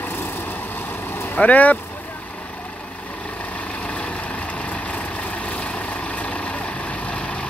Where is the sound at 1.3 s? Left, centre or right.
Left.